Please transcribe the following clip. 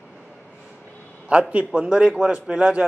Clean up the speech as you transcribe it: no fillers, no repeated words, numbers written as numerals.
આજથી 15એક વર્ષ પહેલાં જ.